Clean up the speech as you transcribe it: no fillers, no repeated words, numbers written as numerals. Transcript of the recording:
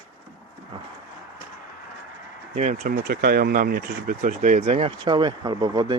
Nie wiem, czemu czekają na mnie, czyżby coś do jedzenia chciały, albo wody.